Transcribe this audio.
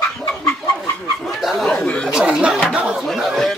No.